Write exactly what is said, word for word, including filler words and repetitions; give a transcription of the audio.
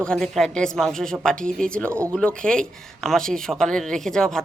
ওখান থেকে fried rice, মাংস সব পাঠিয়ে দিয়েছিলো, ওগুলো খেয়েই আমার সেই সকালের রেখে যাওয়া ভাত।